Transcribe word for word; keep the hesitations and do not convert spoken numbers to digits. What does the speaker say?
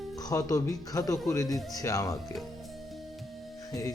ক্ষত বিক্ষত করে দিচ্ছে আমাকে। এই।